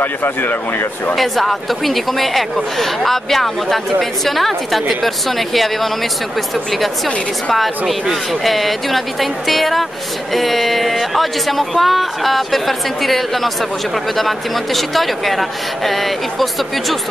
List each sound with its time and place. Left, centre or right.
0.0 s speech: left
1.1 s speech: centre
7.5 s speech: centre